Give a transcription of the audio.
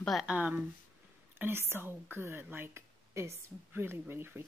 But, and it's so good. Like, it's really, really freaking.